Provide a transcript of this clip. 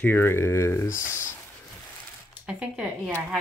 Here is... I think, yeah, I had.